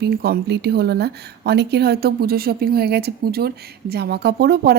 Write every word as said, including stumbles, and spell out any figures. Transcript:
কমপ্লিটই হলো না। অনেকের হয়তো পুজো শপিং হয়ে গেছে, পুজোর জামা কাপড়ও পরা।